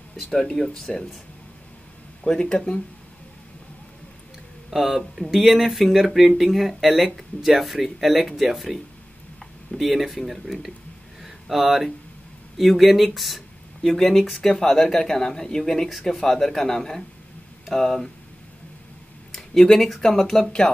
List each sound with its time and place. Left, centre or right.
0.2 s speech: centre
2.4 s speech: left
4.6 s speech: centre
19.3 s a sound: centre
20.0 s speech: centre
20.6 s speech: left